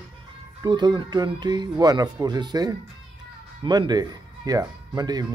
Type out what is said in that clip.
2021. Of course, it's a Monday. Yeah, Monday evening.